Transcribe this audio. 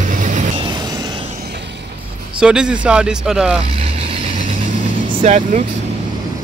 So this is how this other side looks.